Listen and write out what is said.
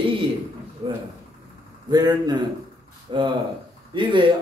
Íe. Wervt nø, iwe.